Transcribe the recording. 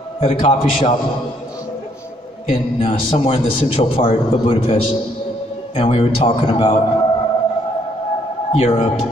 At a coffee shop in somewhere in the central part of Budapest, and we were talking about Europe.